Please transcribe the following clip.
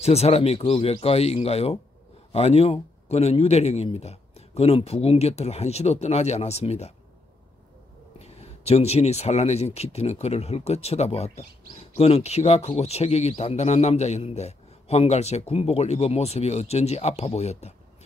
저 사람이 그 외과의인가요? 아니요. 그는 유대령입니다. 그는 부군 곁을 한시도 떠나지 않았습니다. 정신이 산란해진 키티는 그를 흘끗 쳐다보았다. 그는 키가 크고 체격이 단단한 남자였는데 황갈색 군복을 입은 모습이 어쩐지 아파 보였다.